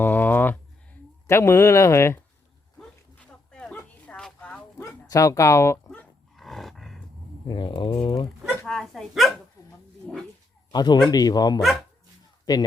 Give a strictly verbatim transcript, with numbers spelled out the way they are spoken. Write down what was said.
อ๋อ จักมือแล้วเหรอ เศร้าเก่า โอ้ ค่าใส่ถุงกับถุงน้ำดี เอาถุงน้ำดีพร้อมบ่ เป็น